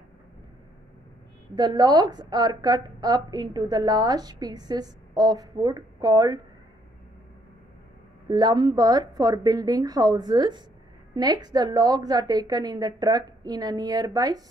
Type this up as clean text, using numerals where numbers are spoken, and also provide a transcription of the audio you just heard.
The logs are cut up into the large pieces of wood called lumber for building houses. Next, the logs are taken in the truck in a nearby.